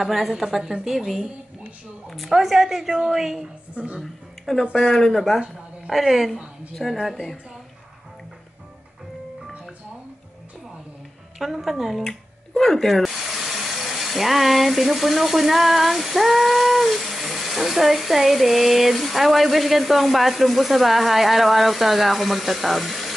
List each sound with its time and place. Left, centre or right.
0.0 s a woman's voice: centre
2.4 s a woman's voice: centre
3.7 s a woman's voice: right
4.0 s a woman's voice: centre
5.9 s a woman's voice: centre
6.7 s speech: centre
11.3 s a woman's voice: centre
12.0 s speech: centre